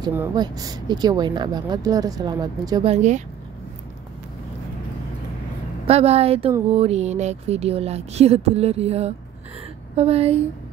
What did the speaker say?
Wah, iki enak banget, Lur. Selamat mencoba nggih. Bye bye, tunggu di next video lagi ya, dulur ya. Bye bye.